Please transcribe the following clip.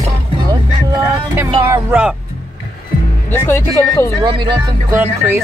Blood clot, Kemara. Just because you took a little rum, you don't have to go crazy.